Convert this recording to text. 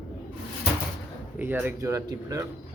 এই আরেক জোড়া টিপলার।